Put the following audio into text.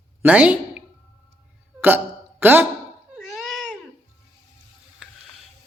नाही का? का?